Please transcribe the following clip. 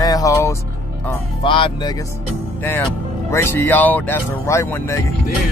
Hoes, 5 niggas. Damn, ratio, that's the right one, nigga.